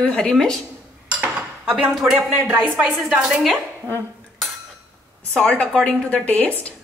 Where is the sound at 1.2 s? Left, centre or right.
Centre.